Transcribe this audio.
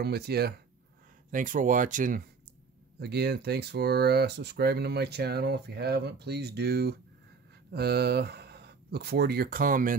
With you. Thanks for watching. Again, thanks for subscribing to my channel. If you haven't, please do. Look forward to your comments.